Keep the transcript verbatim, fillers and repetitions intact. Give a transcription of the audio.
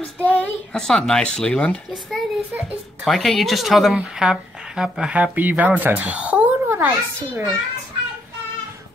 Day. That's not nice, Leland. Yes, that is. That is. Why can't you just tell them hap, hap, a happy Valentine's Day? Total nice words.